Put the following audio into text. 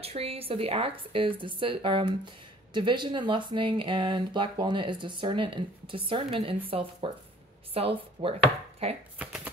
Tree. So the axe is division and lessening, and black walnut is discernment and self-worth. Self-worth, okay?